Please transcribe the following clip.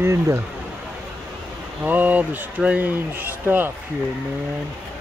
Into all the strange stuff here, man.